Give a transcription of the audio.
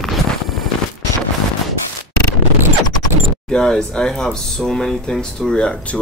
Guys, I have so many things to react to.